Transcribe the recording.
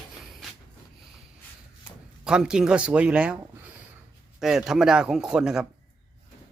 ความจริงก็สวยอยู่แล้ว แต่ธรรมดาของคนนะครับ